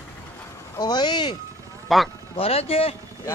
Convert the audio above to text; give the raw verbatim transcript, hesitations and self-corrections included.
ओ भाई, भरे के।